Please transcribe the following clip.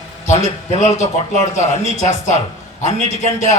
తల్లి పిల్లలతో కొట్లాడుతారు, అన్నీ చేస్తారు. అన్నిటికంటే.